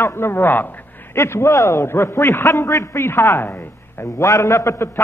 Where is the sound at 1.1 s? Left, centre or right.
Left.